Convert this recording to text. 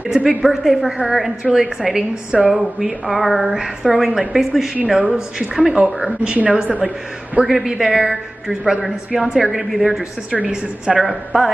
It's a big birthday for her and it's really exciting. So we are throwing, like, basically she knows she's coming over and she knows that like we're gonna be there, Drew's brother and his fiance are gonna be there, Drew's sister, nieces, etc. But